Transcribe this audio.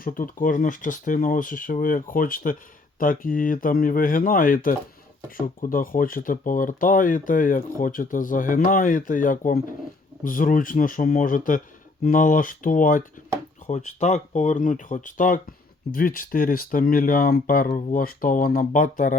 Що тут кожна ж частина, ось що ви як хочете, так її там і вигинаєте. Що куди хочете, повертаєте, як хочете, загинаєте, як вам зручно, що можете налаштувати. Хоч так повернуть, хоч так. 2400 мА влаштована батарея.